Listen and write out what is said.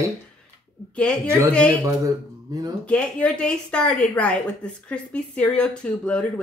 Get your day by the, you know. Get your day started right with this crispy cereal tube loaded